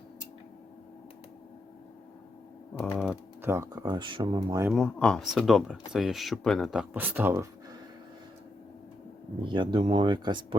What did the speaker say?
Так, а що ми маємо? А, все добре. Це я щупи не так поставив. Я думав, якась.